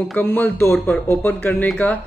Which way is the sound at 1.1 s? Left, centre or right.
Left.